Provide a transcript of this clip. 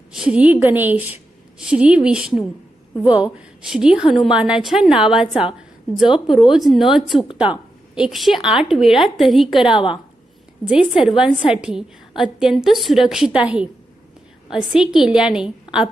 श्री गणेश, श्री विष्णू व श्री हनुमानाच्या नावाचा जप रोज न चुकता 108 वेळा तरी करावा, जे सर्वांसाठी अत्यंत सुरक्षित आहे. असे केल्याने.